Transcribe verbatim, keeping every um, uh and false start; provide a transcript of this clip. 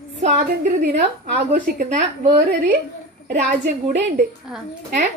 സ്വാതന്ത്ര്യ ദിനം ആഘോഷിക്കുന്ന വേറൊരു രാജ്യം കൂടെ ഉണ്ട്. ഏ.